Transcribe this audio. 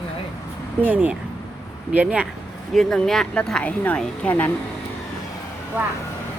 เนี่ย เดี๋ยวเนี่ย ยืนตรงเนี้ยแล้วถ่ายให้หน่อยแค่นั้น ว่า